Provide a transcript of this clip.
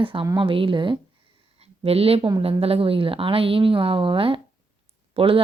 செம்ம வெயில், வெளிலே போக முடியல, அந்தளவுக்கு வெயில். ஆனால் ஈவினிங் ஆக ஆக பொழுது.